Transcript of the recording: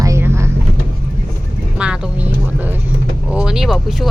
นะคะ มาตรงนี้หมดเลย โอ้นี่บอกผู้ช่วย